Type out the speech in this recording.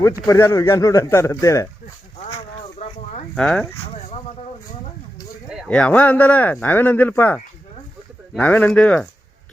ಹುಚ್ಚ ಪರಿಜಾನ ಹೋಗ್ಯಾನ ನೋಡು ಅಂತಾರ ಅಂತೇಳಿ. ಹಾಂ, ಏ ಅವ ಅಂದಲ್ಲ, ನಾವೇನು ಅಂದಿಲ್ಲಪ್ಪ, ನಾವೇನು ಅಂದೇವ.